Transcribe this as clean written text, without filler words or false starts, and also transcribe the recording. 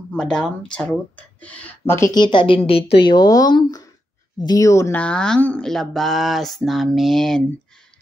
Madam Charot. Makikita din dito yung view ng labas namin.